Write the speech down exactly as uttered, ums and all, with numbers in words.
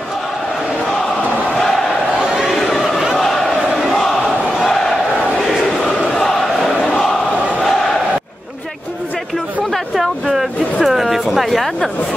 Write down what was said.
Donc Jackie, vous êtes le fondateur de But Paillade.